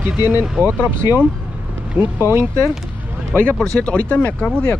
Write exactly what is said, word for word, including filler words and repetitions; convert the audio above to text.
Aquí tienen otra opción, un pointer. Oiga, por cierto, ahorita me acabo de